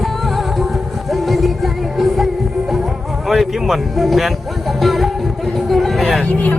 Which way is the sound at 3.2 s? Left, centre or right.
Centre.